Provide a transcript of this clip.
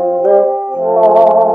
De